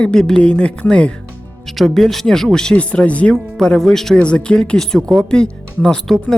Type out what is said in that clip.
Біблійних книг, що більш ніж у 6 разів перевищує за кількістю копій наступне.